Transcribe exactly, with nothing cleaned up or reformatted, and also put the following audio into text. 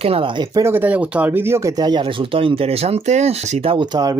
Que nada, espero que te haya gustado el vídeo, que te haya resultado interesante. Si te ha gustado el